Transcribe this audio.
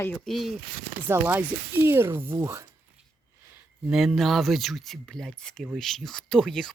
І залазю, і рву. Ненавиджу ці блядські вишні. Хто їх